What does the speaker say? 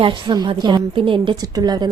Cash സമ്പാദിക്കണം, പിന്നെ എന്റെ ചുറ്റുള്ളവരെ.